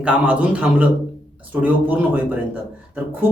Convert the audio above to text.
काम अजून थांबलं स्टुडिओ पूर्ण होईपर्यंत, तर खूप.